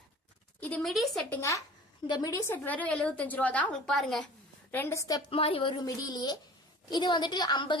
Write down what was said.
இது மிடி செட்டுங்க. இந்த midi set வெறும் 75 ரூபா தான். உங்களுக்கு பாருங்க, ரெண்டு ஸ்டெப் மாதிரி வரும் மிடியிலேயே. இது வந்துட்டு 50.